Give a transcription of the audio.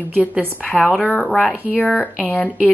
You get this powder right here, and it